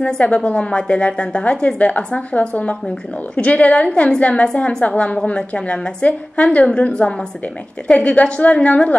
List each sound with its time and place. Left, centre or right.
0.0 s a woman's voice: left